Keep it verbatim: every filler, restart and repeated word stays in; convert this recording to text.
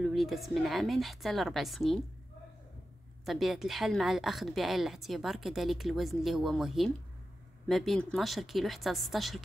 الوليدات من عامين حتى لأربع سنين. طبيعة الحال مع الأخذ بعين الاعتبار كذلك الوزن اللي هو مهم، ما بين اثناش كيلو حتى ل ستاشر.